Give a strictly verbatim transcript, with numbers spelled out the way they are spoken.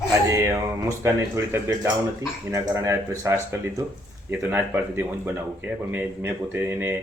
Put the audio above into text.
આજે અ, મુસ્કાનની થોડી તબિયત ડાઉન હતી, એના કારણે આપણે સાસ કરી લીધો. એ તો ના જ પાડતી હતી હું જ બનાવું કે, પણ મેં મેં પોતે એને.